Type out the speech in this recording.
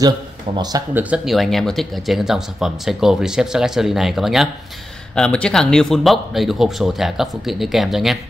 Dương. Một màu sắc cũng được rất nhiều anh em yêu thích ở trên cái dòng sản phẩm Seiko Precept Series này các bác nhé. Một chiếc hàng new full box đầy đủ hộp sổ thẻ các phụ kiện đi kèm cho anh em.